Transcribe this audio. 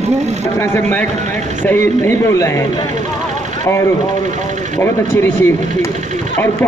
तरह से माइक सही नहीं बोल रहे हैं और बहुत अच्छी रिसीव और।